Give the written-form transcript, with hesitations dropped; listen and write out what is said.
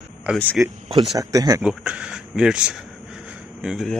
अब इसके खुल सकते हैं गेट्स।